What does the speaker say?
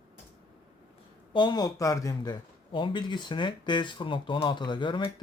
10 volt verdiğimde 10 bilgisini D0.16'da görmekte.